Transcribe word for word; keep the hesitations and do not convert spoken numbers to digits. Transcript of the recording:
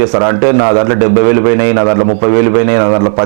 చేస్తారు. అంటే నా దాంట్లో డెబ్బై వేలు పోయినాయి, నా దాంట్లో ముప్పై వేలు పోయినాయి, నా దాంట్లో.